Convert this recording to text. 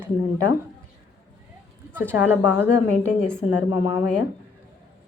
ఉందంట. సో చాలా బాగా మెయింటైన్ చేస్తున్నారు మా మామయ్య.